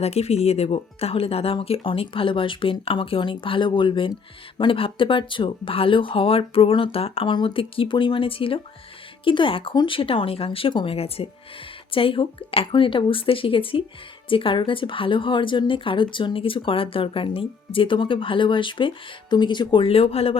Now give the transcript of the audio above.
দাদাকে ফিরিয়ে দেব, তাহলে দাদা আমাকে অনেক ভালোবাসবেন, আমাকে অনেক ভালো বলবেন। মানে ভাবতে পারছো ভালো হওয়ার প্রবণতা আমার মধ্যে কী পরিমাণে ছিল, কিন্তু এখন সেটা অনেকাংশে কমে গেছে। যাই হোক, এখন এটা বুঝতে শিখেছি যে কারোর কাছে ভালো হওয়ার জন্যে কারোর জন্যে কিছু করার দরকার নেই। যে তোমাকে ভালোবাসবে, তুমি কিছু করলেও ভালোবাসবে।